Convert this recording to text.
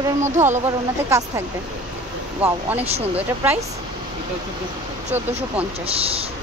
এর মধ্যে all over ওনাতে কাজ থাকবে। ওয়াও, অনেক সুন্দর। এটা প্রাইস 1450।